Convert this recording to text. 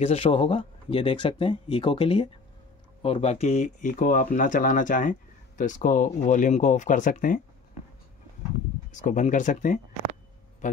से शो होगा, ये देख सकते हैं इको के लिए। और बाकी इको आप ना चलाना चाहें तो इसको वॉल्यूम को ऑफ कर सकते हैं, इसको बंद कर सकते हैं।